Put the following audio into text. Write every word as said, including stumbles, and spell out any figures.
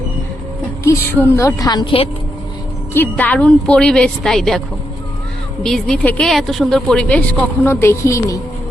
কি সুন্দর ধান ক্ষেত, কি দারুণ পরিবেশ। তাই দেখো, বিজনি থেকে এত সুন্দর পরিবেশ কখনো দেখিনি।